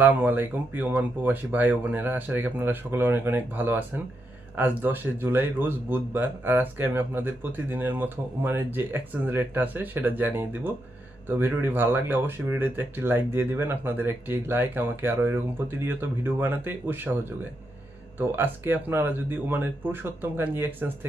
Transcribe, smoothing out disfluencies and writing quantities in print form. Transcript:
আসসালামু আলাইকুম প্রিয় ওমান প্রবাসী ভাই ও বোনেরা, আশা রাখি আপনারা সকলে অনেক অনেক ভালো আছেন। আজ 10 জুলাই রোজ বুধবার, আর আজকে আমি আপনাদের প্রতিদিনের মতো ওমানের যে এক্সচেঞ্জ রেটটা আছে সেটা জানিয়ে দিব। তো ভিডিওটি ভালো লাগলে অবশ্যই ভিডিওতে একটি লাইক দিয়ে দিবেন। আপনাদের একটি লাইক আমাকে আরো এরকম প্রতিনিয়ত ভিডিও বানাতে উৎসাহ যোগায়। তো আজকে আপনারা যদি ওমানের পুরুষোত্তম কাঞ্জি এক্সচেঞ্জ থেকে